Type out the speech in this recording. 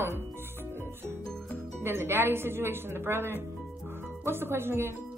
Then the daddy situation, the brother. What's the question again?